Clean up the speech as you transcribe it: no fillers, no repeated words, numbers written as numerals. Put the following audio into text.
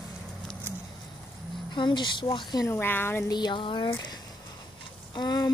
I'm just walking around in the yard.